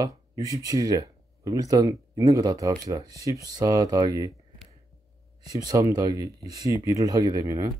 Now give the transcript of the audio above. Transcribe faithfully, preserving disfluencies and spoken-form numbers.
육십칠일에 그럼 일단 있는 거 다 더합시다. 십사 더하기 십삼 더하기 이십이를 하게 되면은.